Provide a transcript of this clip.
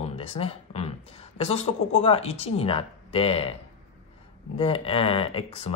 ですね。うん。で、そうするとここが1になって、で、x